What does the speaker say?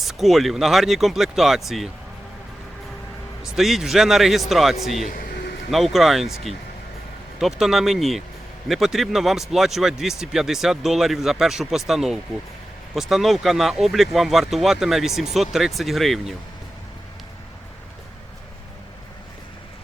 Сколів на гарній комплектації. Стоїть вже на реєстрації на українській. Тобто на мені. Не потрібно вам сплачувати 250 доларів за першу постановку. Постановка на облік вам вартуватиме 830 гривнів.